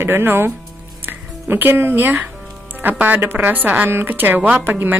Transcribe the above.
I don't know. Mungkin ya, apa ada perasaan kecewa apa gimana.